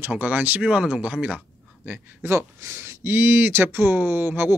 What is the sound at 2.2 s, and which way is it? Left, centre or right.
Speech, right.